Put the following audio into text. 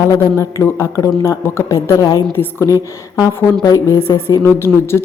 చాలదన్నట్లు అక్కడున్న ఒక పెద్ద రాయిని తీసుకుని ఆ ఫోన్పై వేసేసి నుజ్జు నుజ్జు.